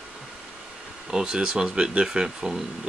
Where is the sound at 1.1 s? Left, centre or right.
Centre.